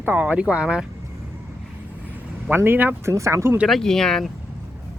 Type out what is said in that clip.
ต่อดีกว่ามา วันนี้นะครับถึง3 ทุ่มจะได้กี่งาน